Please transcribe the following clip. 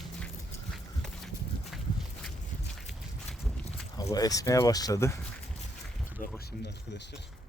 Hava esmeye başladı. Bu da şimdi arkadaşlar.